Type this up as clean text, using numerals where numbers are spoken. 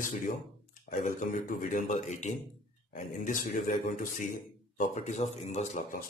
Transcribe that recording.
This video, I welcome you to video number 18, and in this video we are going to see properties of inverse Laplace.